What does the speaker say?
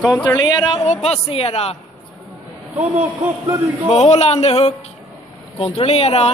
Kontrollera och passera. Behåll underhook. Kontrollera.